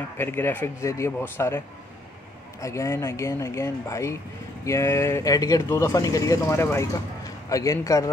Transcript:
फिर ग्राफिक्स दे दिए बहुत सारे। Again again again भाई, ये एडगर दो दफ़ा निकल गया तुम्हारे भाई का। अगेन कर।